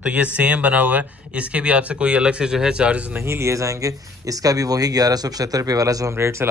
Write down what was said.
तो ये सेम बना हुआ है, इसके भी आपसे कोई अलग से जो है चार्जेस नहीं लिए जाएंगे। इसका भी वही 1175 रुपये वाला जो हम रेट चला।